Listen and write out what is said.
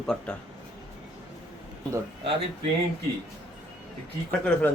দুপাট্টা সুন্দর। আরে প্রিন্ট কি কি করে ফেলেন।